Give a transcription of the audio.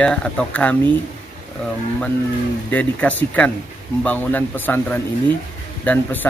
Atau kami mendedikasikan pembangunan pesantren ini dan pesantren.